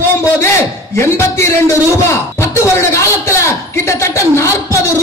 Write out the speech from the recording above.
போகும்போது 82 ரூபாய். 10 வருட காலத்துல கிட்டத்தட்ட 40.